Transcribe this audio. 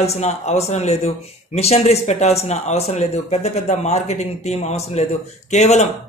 అవసరం లేదు, మిషనరీస్ పెట్టాల్సిన అవసరం లేదు, పెద్ద పెద్ద మార్కెటింగ్ టీం అవసరం లేదు. కేవలం